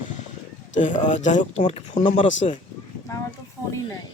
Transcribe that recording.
তো যাই হোক, তোমার কি ফোন নাম্বার আছে? না, আমার তো ফোনই নাই।